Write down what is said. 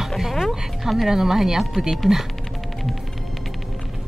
カメラの前にアップでいくな。